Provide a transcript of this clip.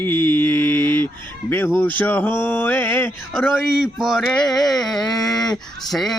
বেহুশ হয়ে রই পরে সে।